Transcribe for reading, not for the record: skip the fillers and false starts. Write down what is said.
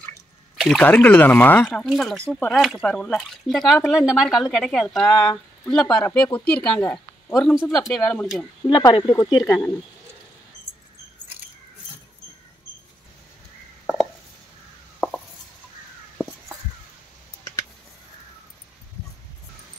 இது கருங்கல் தானம்மா? கருங்கல் சூப்பராக இருக்கு பாரு. உள்ள இந்த காலத்துல இந்த மாதிரி கல் கிடைக்காதுப்பா. உள்ள பாரு, அப்படியே கொத்தி இருக்காங்க. ஒரு நிமிஷத்துல அப்படியே வேலை முடிஞ்சிடும். உள்ள பாரு எப்படி கொத்தி இருக்காங்கன்னு.